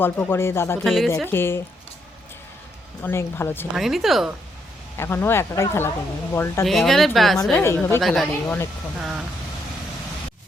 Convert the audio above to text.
গল্প করে, দাদাকে দেখে। অনেক ভালো ছিল। ভাঙেনি তো? এখনও একাই খেলা করবে, বলটা ভেঙে গেলে ব্যাস হয়ে গেল, মারবে, এইভাবেই খেলা করবে অনেকক্ষণ। হ্যাঁ।